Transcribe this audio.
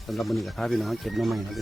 สำหรับมื้อนี้ก็พาพี่น้องเก็บหน่อไม้เนาะ